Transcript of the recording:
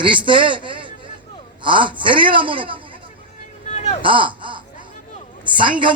క్రీస్తే శరీరమును సంఘం.